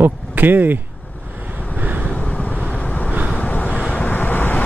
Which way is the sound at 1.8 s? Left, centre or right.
Right.